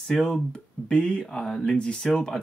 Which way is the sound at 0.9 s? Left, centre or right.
Left.